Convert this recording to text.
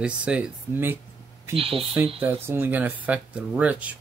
They say make people think that's only going to affect the rich.